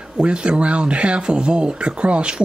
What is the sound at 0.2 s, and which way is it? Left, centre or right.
Speech, right.